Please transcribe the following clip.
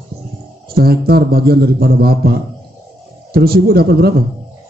Setengah hektar bagian daripada bapak. Terus ibu dapat berapa?